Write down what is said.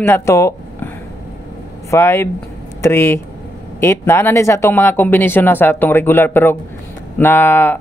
Na to 5 3 8 na ni sa atong mga kombinasyon na sa atong regular, pero na.